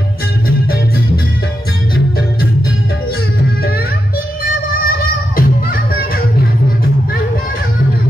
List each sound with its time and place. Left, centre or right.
4.8 s music: left